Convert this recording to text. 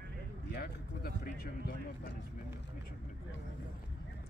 Ја како да причам дома, па не смеем да пичам, бе.